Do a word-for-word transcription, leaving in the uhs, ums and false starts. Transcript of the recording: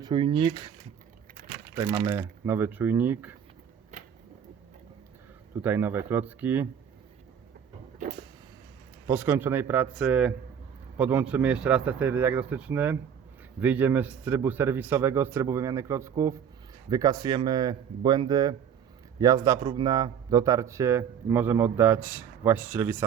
Czujnik. Tutaj mamy nowy czujnik. Tutaj nowe klocki. Po skończonej pracy podłączymy jeszcze raz tester diagnostyczny. Wyjdziemy z trybu serwisowego, z trybu wymiany klocków. Wykasujemy błędy. Jazda próbna, dotarcie i możemy oddać właścicielowi samochodu.